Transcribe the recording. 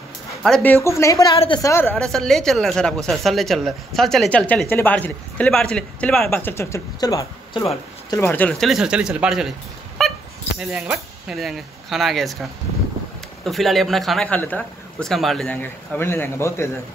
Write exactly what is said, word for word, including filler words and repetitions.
अरे बेवकूफ़ नहीं बना रहे थे सर। अरे सर ले चल रहे हैं सर आपको, सर सर ले चल रहे हैं सर, चले चल चले चले बाहर चले चले बाहर चले चले बाहर बाहर चल चल चल चल बाहर चल बाहर चल बाहर चलो चले सर चले चले बाहर चले। नहीं ले जाएंगे बट नहीं ले जाएंगे। खाना आ गया इसका, तो फिलहाल ये अपना खाना खा लेता, उसका हम बाहर ले जाएंगे, अभी नहीं ले जाएंगे, बहुत तेज़ है।